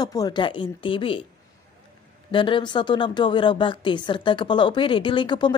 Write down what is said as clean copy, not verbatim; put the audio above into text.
Kapolda NTB. Dan Rem 162 Wirabakti serta Kepala OPD di lingkup